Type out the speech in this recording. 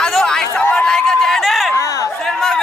I support like చేయండి. Cinema.